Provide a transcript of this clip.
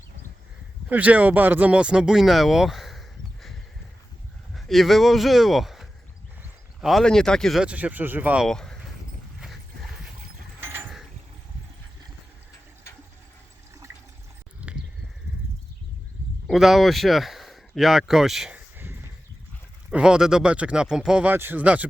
Wzięło bardzo mocno, bujnęło i wyłożyło. Ale nie takie rzeczy się przeżywało. Udało się jakoś wodę do beczek napompować, znaczy.